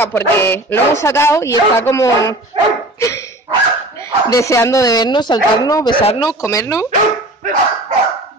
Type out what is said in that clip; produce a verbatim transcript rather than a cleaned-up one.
Porque lo hemos sacado y está como deseando de vernos, saltarnos, besarnos, comernos.